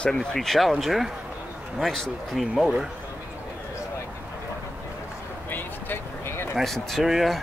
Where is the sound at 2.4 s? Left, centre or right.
Centre.